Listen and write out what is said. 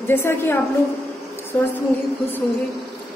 जैसा कि आप लोग स्वस्थ होंगे, खुश होंगे।